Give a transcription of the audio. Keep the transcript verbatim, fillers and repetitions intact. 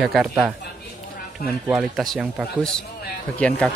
Jakarta dengan kualitas yang bagus. Bagian kaki.